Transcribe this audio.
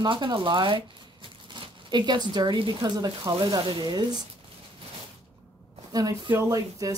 Not gonna lie, it gets dirty because of the color that it is. And I feel like this